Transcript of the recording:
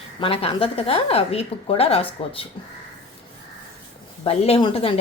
మనకు అందదు కదా, వీపుకు కూడా రాసుకోవచ్చు. భలే ఉంటుందండి.